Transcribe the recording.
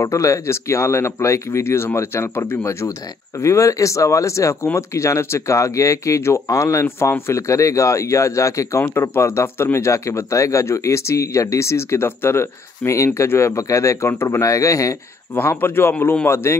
Portal है, जिसकी online apply की वीडियोज़ हमारे चैनल पर भी मौजूद हैं। व्यूअर, इस हवाले से हुकूमत की जानिब से कहा गया है कि जो online form fill करेगा या जाके काउंटर पर दफ्तर में जाके बताएगा, जो AC या DCs के दफ्तर में इनका जो है बाकायदा काउंटर बनाए गए हैं, वहाँ पर जो आप मालूमात देंगे।